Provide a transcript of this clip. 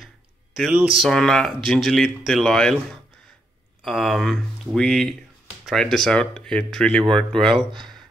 Til Sona Gingelly Til Oil. We tried this out. It really worked well.